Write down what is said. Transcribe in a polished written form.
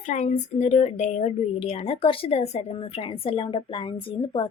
Friends, ഇന്നൊരു day out video ആണ്. കുറച്ച് ദിവസമായിട്ട് നമ്മൾ ഫ്രണ്ട്സ് എല്ലാം കൂടെ പ്ലാൻ ചെയ്യുന്നു.